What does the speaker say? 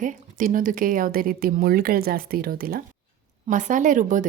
ತಿನ್ನೋದಕ್ಕೆ ಯಾವುದೇ ರೀತಿ ಮುಳ್ಳುಗಳು ಜಾಸ್ತಿ ಇರೋದಿಲ್ಲ. ಮಸಾಲೆ ರುಬ್ಬೋದಕ್ಕೆ.